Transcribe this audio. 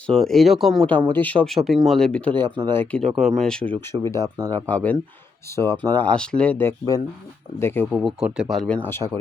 So এইরকম মোটামুটি সব শপিং মলের ভিতরে আপনারা একই রকমের সুযোগ সুবিধা আপনারা পাবেন। সো আপনারা আসলে দেখবেন, দেখে উপভোগ করতে পারবেন আশা করি।